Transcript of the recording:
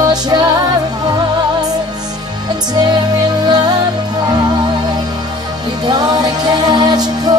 Jar of hearts and tearing love apart. You're gonna catch a cold.